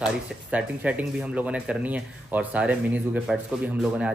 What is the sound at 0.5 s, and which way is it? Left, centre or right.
Speech, centre.